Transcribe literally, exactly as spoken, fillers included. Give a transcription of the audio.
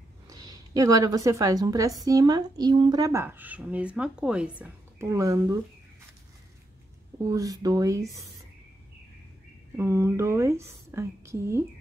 E agora, você faz um pra cima e um pra baixo, a mesma coisa, pulando os dois, um, dois, aqui.